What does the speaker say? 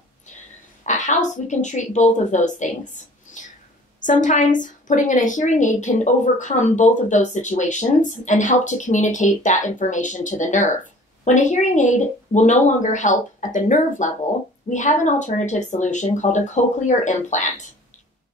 At House, we can treat both of those things. Sometimes putting in a hearing aid can overcome both of those situations and help to communicate that information to the nerve. When a hearing aid will no longer help at the nerve level, we have an alternative solution called a cochlear implant.